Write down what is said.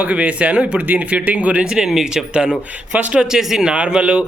వేశాను. ఇప్పుడు దీని ఫిట్టింగ్ గురించి నేను మీకు చెప్తాను. ఫస్ట్ వచ్చేసి నార్మల్.